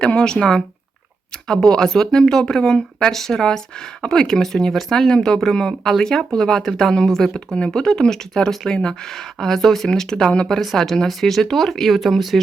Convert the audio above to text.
Можна або азотним добривом перший раз, або якимось універсальним добривом, але я поливати в даному випадку не буду, тому що ця рослина зовсім нещодавно пересаджена в свіжий торф, і у цьому свіжому